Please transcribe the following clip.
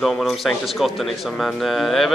Dem och de sänkte skotten liksom. Men det är